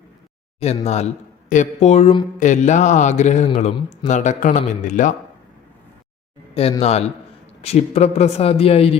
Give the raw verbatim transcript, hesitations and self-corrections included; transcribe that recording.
എന്നാൽ എപ്പോഴും എല്ലാ ആഗ്രഹങ്ങളും നടക്കണമെന്നില്ല. എന്നാൽ ക്ഷിപ്രപ്രസാദിയായി.